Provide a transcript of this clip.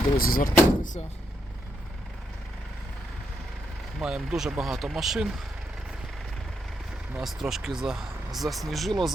Друзі, звертайтеся. Маємо дуже багато машин. Нас трошки засніжило.